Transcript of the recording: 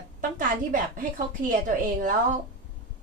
ต้องการที่แบบให้เขาเคลียร์ตัวเองแล้ว